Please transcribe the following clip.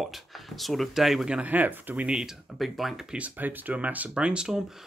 Sort of day we're going to have. Do we need a big blank piece of paper to do a massive brainstorm?